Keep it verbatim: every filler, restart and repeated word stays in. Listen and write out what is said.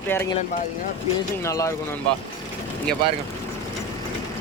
இறங்கலன்னு பார்த்தீங்கன்னா ஃபினிஷிங் நல்லா இருக்கும் நண்பா. இங்கே பாருங்க.